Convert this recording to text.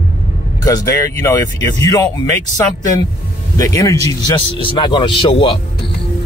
Because they're, you know, if you don't make something, the energy just is not going to show up.